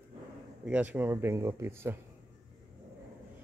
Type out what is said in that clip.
You guys remember Bingo Pizza?